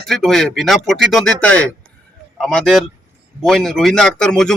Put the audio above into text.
হয়ে বিনা প্রতিদ্বন্দ্বিতায় আমাদের বোন রুহিনা আক্তার।